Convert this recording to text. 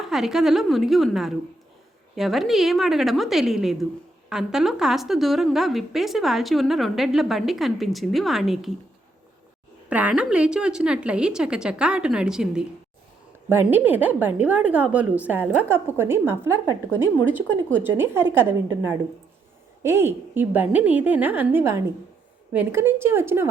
హరికథలో మునిగి ఉన్నారు. ఎవరిని ఏం అడగడమో తెలియలేదు. అంతలో కాస్త దూరంగా విప్పేసి వాల్చి ఉన్న రెండెడ్ల బండి కనిపించింది వాణికి. ప్రాణం లేచి వచ్చినట్లయి చకచక అటు నడిచింది. బండి మీద బండివాడు కాబోలు శాల్వా కప్పుకొని మఫ్లర్ కట్టుకుని ముడుచుకొని కూర్చొని హరికథ వింటున్నాడు. ఏయ్, ఈ బండి నీదేనా అంది వాణి. వెనుక నుంచి వచ్చిన.